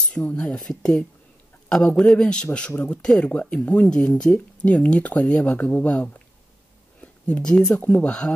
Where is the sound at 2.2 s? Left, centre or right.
Centre.